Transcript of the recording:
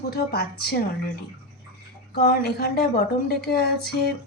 কোথাও পাচ্ছেন অলরেডি, কারণ এখানটায় বটম ডেকে আছে।